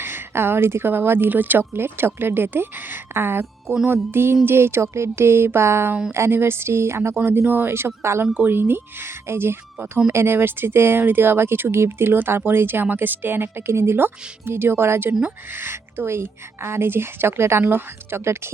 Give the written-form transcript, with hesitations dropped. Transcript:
আর ঋতিকা বাবা দিল chocolate, chocolate ডেতে। আর কোনো দিন যে এই চকলেট ডে বা অ্যানিভার্সারি আমরা কোনো দিনও এসব পালন করিনি। এই যে প্রথম অ্যানিভার্সারিতে ঋতিকা বাবা কিছু গিফট দিল, তারপরে এই যে আমাকে স্ট্যান্ড একটা কিনে দিল ভিডিও করার জন্য। তো এই আর এই যে চকলেট আনলো, চকলেট খেয়ে।